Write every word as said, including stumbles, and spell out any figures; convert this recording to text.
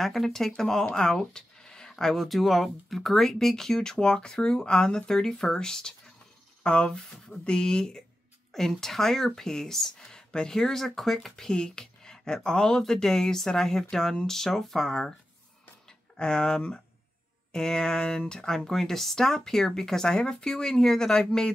Not gonna take them all out. I will do a great big huge walkthrough on the thirty-first of the entire piece, but here's a quick peek at all of the days that I have done so far. Um, and I'm going to stop here because I have a few in here that I've made.